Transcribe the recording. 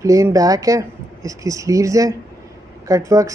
Plane back है, इसकी sleeves हैं, कटवर्क।